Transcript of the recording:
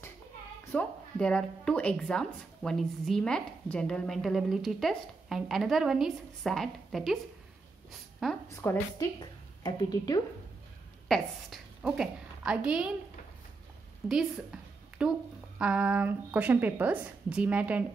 So there are two exams. One is GMAT, General Mental Ability Test, and another one is SAT, that is Scholastic Aptitude Test. Okay, again these two question papers, GMAT and